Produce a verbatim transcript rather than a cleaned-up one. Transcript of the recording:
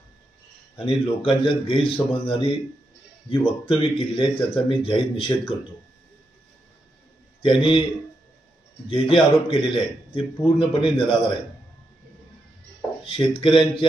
आणि लोकांच्यात गैरसमजणारी जी वक्तव्य केलेली आहेत त्याचा मी जाहीर निषेध करतो. त्यांनी जे जे आरोप केलेले आहेत ते पूर्णपणे निराधार आहेत. शेतकऱ्यांच्या.